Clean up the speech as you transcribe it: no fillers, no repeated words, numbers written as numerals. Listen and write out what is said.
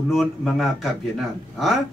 Mga kaabyanan. Ha?